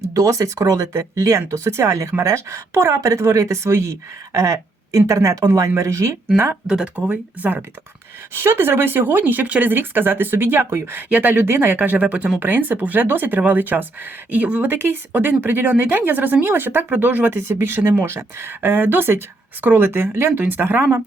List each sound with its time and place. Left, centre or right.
0.1 s speech: right
3.0 s speech: right
6.3 s speech: right
6.7 s speech: centre
7.1 s speech: right
8.3 s speech: right
11.1 s speech: right
17.3 s speech: right